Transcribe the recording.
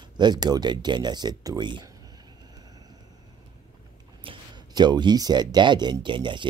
Let's go to Genesis 3. So he said that in Genesis.